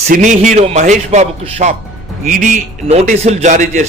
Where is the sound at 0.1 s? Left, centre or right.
Right.